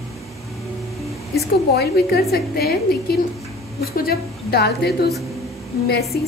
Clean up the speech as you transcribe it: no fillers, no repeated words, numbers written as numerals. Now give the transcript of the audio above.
इसको बॉईल भी कर सकते हैं, लेकिन उसको जब डालते हैं तो मेसी।